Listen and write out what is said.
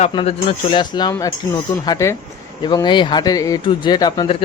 আপনাদের জন্য চলে আসলাম একটি নতুন হাটে এবং এই হাটের A to Z আপনাদেরকে।